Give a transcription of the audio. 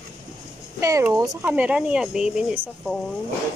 Pero sa camera niya, babe, hindi sa phone.